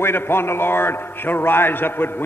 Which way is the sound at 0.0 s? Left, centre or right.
Left.